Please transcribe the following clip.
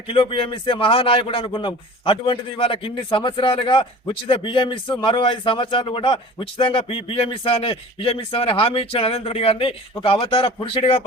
Kilo బియ్యం ఇస్తే మహానాయకుడు అనుకున్నాం. అటువంటిది ఇవాళ ఇన్ని సంవత్సరాలుగా ఉచిత బియ్యం ఇస్తూ మరో 5 సంవత్సరాలు కూడా ఉచితంగా బియ్యం ఇస్తామని హామీ ఇచ్చిన నరేంద్ర మోడీ గారిని ఒక అవతార పురుషుడిగా.